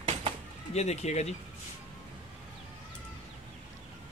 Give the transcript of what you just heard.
ये देखिएगा जी।